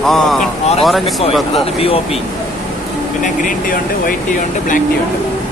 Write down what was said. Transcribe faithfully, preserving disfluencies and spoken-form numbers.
ആ, orange. B O P. പിന്നെ green tea ഉണ്ട്, വൈറ്റ് ടീ ഉണ്ട്, ബ്ലാക്ക് ടീ ഉണ്ട്.